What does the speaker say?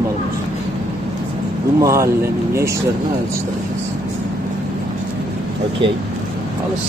Olmaz. Bu mahallenin gençlerini alıştıracağız. Okey. Alış.